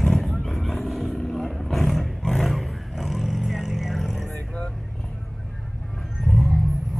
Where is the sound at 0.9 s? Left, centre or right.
Centre.